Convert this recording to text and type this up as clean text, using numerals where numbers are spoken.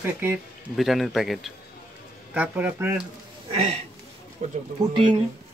Packet, বিরিয়ানির packet, তারপর আপনার পুটিং।